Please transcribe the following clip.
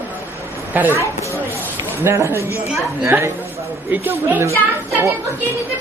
কারে? না না, এই কেমন করে দেবে?